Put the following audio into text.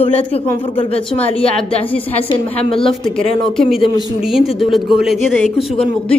Goboleedka Koonfur Galbeed Soomaaliya Cabdicasiis Xasan Maxamed Laftagareen oo kamid ah mas'uuliyiinta dowlad goboleedyada ee ku sugan Muqdisho.